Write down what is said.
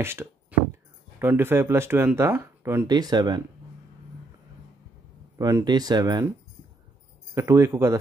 Next 25 plus 2 ఎంత? 27. 27 ఇక్కడ 2 ఎక్కువ కదా.